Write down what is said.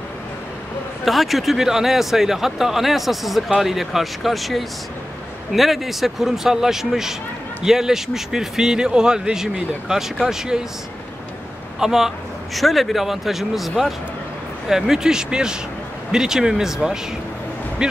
Daha kötü bir anayasayla, hatta anayasasızlık haliyle karşı karşıyayız. Neredeyse kurumsallaşmış, yerleşmiş bir fiili OHAL rejimiyle karşı karşıyayız. Ama şöyle bir avantajımız var. Müthiş bir birikimimiz var. Bir